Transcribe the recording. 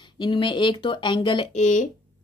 इनमें एक तो एंगल ए।